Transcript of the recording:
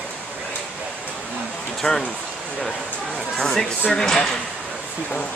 You turn. You gotta turn. 6 serving.